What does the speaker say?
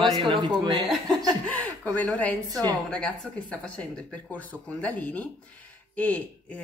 Conoscono come Lorenzo, un ragazzo che sta facendo il percorso Kundalini e